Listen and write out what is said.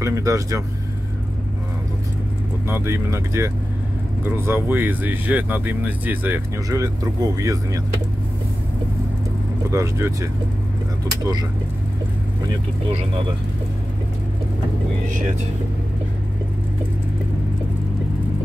Каплями дождем. Вот надо именно где грузовые заезжают, надо именно здесь заехать. Неужели другого въезда нет? Подождете. А тут тоже. Мне тут тоже надо выезжать.